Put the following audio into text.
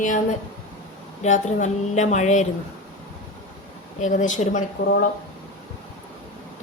ഞാൻ രാത്രി നല്ല മഴയായിരുന്നു. ഏകദേശം ഒരു മണിക്കൂറോളം.